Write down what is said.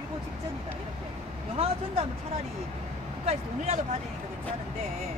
일보 직전이다 이렇게. 영화 전다면 차라리 국가에서 돈이라도 받으니까 괜찮은데.